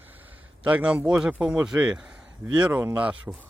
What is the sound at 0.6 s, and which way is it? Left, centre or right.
A man's voice, centre.